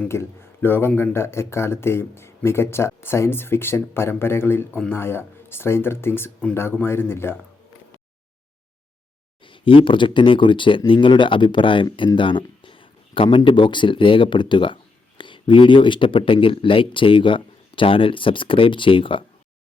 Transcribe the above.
എങ്കിൽ ലോകം കണ്ട എക്കാലത്തെയും മികച്ച സയൻസ് ഫിക്ഷൻ പരമ്പരകളിൽ ഒന്നായ സ്ട്രേഞ്ചർ തിങ്സ് ഉണ്ടാകുമായിരുന്നില്ല. ഈ പ്രൊജക്റ്റിനെക്കുറിച്ച് നിങ്ങളുടെ അഭിപ്രായം എന്താണ്? കമൻറ്റ് ബോക്സിൽ രേഖപ്പെടുത്തുക. വീഡിയോ ഇഷ്ടപ്പെട്ടെങ്കിൽ ലൈക്ക് ചെയ്യുക, ചാനൽ സബ്സ്ക്രൈബ് ചെയ്യുക.